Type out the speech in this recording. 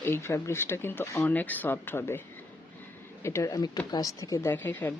এই ফ্যাব্রিক্সটা কিন্তু অনেক সফট হবে। এটা আমি একটু কাছ থেকে দেখাই।